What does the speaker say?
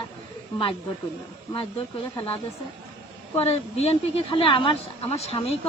মারধর করলো, মারধর করে ফেলা দিয়েছে। পরে বিএনপি কি খালি আমার স্বামী।